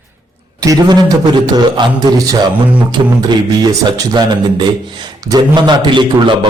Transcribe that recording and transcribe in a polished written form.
തിരുവനന്തപുരത്ത് അന്തരിച്ച മുൻ മുഖ്യമന്ത്രി VS അച്യുതാനന്ദന്റെ ജന്മനാട്ടിലേക്കുള്ള